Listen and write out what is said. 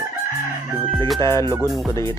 Dagita lugon ko dagita.